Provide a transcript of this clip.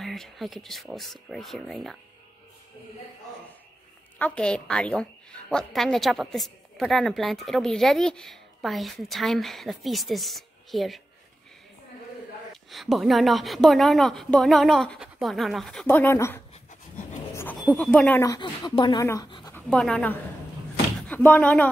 Tired. I could just fall asleep right here, right now. Okay, audio. Well, time to chop up this piranha plant. It'll be ready by the time the feast is here. Banana, banana, banana, banana, banana, banana, banana, banana, banana.